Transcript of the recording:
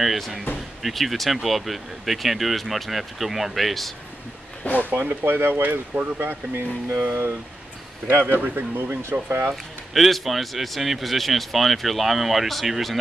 Areas, and if you keep the tempo up, they can't do it as much, and they have to go more base. More fun to play that way as a quarterback? I mean, to have everything moving so fast? It is fun. It's any position, it's fun if you're lineman, wide receivers, and